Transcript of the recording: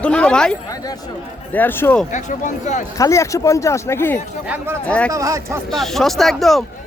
কত নিল ভাই? 150। খালি 150 নাকি? সস্তা একদম।